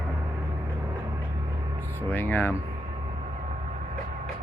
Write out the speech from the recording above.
สวยงาม